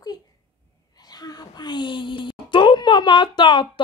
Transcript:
Tumma matata.